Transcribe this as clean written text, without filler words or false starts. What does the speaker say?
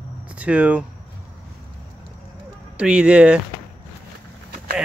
2, 3 there.